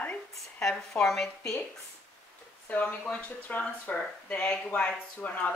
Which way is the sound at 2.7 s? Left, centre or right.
Left.